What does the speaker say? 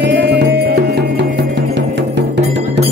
(no speech)